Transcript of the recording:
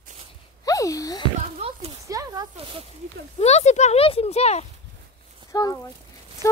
On va arriver au cimetière, hein, ça continue comme ça. Non, c'est par là le cimetière. Ah ouais.